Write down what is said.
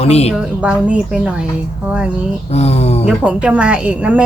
หนี้ เยอะเบาหนี้ไปหน่อยเขาว่างี้ เดี๋ยวผมจะมาอีกนะแม่